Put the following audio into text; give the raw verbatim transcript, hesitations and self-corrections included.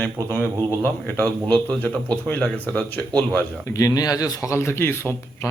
আমি প্রথমে ভুল বললাম, এটা মূলত যেটা প্রথমেই লাগে সেটা হচ্ছে ওল ভাজা। গিন্নি আজ সকাল থেকেই সব।